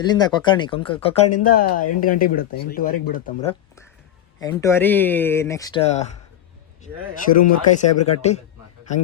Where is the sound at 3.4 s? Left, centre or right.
Centre.